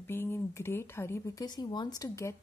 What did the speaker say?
Being in great hurry because he wants to get